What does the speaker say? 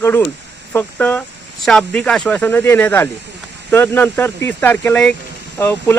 कडून फक्त शाब्दिक आश्वासनं देण्यात आली. तदनंतर 30 तारखेला एक पुला.